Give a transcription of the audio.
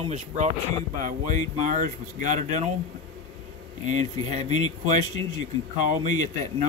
Is brought to you by Wade Myers with GuidaDental. And if you have any questions, you can call me at that number.